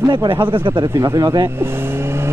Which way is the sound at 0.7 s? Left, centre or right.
Right.